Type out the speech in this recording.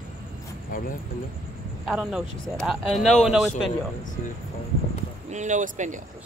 ¿Hablas español? I don't know what you said. No español. No español.